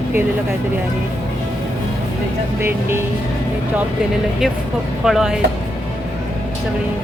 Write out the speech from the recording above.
केलेलं काहीतरी आहे. भेंडी, हे चॉप केलेलं, हे फळं आहेत सगळी.